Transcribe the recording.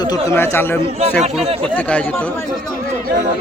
চতুর্থ ম্যাচ আলেম শেখ গ্রুপ কর্তৃক আয়োজিত।